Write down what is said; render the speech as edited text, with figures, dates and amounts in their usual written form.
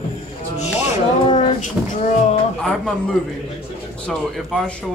Charge and draw. I have my moving, so if I show